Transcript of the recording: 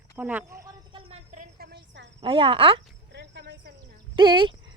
Kunak. Aya, ah? 30 may isa nina. Ti.